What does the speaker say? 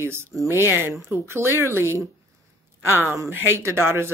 Men who clearly hate the daughters.